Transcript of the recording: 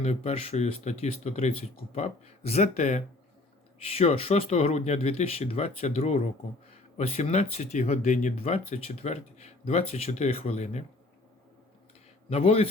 1 статті 130 КУпАП за те, що 6 грудня 2022 року о 17 годині 24 хвилини на вулиці